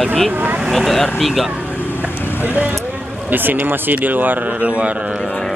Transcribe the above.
Lagi yaitu R3. Di sini masih di luar.